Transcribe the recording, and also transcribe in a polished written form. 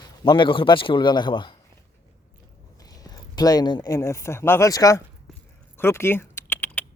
Mam jego chrupeczki ulubione chyba. Playing in F. Marchelczka? Chrupki.